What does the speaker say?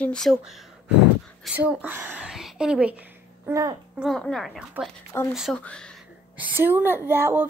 So anyway, not right now, but so soon that will.